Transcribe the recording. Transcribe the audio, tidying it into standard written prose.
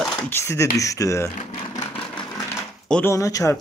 İkisi de düştü. O da ona çarptı.